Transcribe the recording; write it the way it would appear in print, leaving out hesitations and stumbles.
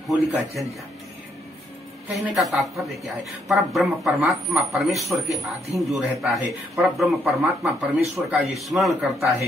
होलिका जल जाती है। कहने का तात्पर्य क्या है? परब्रह्म परमात्मा परमेश्वर के अधीन जो रहता है, परब्रह्म परमात्मा परमेश्वर का ये स्मरण करता है।